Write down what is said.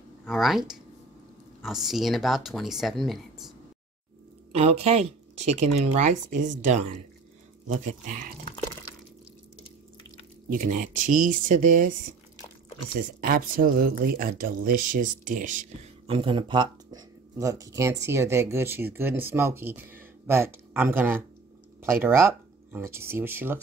All right, I'll see you in about 27 minutes. Okay, chicken and rice is done. Look at that. You can add cheese to this. This is absolutely a delicious dish. I'm going to pop, look, you can't see her that good. She's good and smoky, but I'm going to plate her up and let you see what she looks